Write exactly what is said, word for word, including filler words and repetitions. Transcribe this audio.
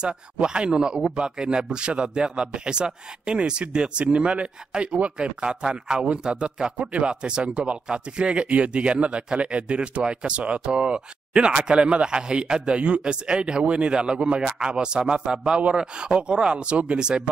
Waxaynuna ugu baaqaynaa bulshada deeqda bixisa inay si deeqsinimo leh ay uga qayb qaataan caawinta dadka ku dhibaataysan gobolka Tigreega iyo deegaanada kale ee diriirtu ay ka socoto. Dhinaca kale, madaxa hay-adda U S Aid, haweeneyda lagu magacaabo Samantha Power, oo qoraal soo gelisay.